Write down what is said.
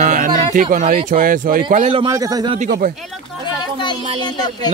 No, Tico no ha dicho eso. ¿Y cuál es lo mal que está diciendo Tico, pues?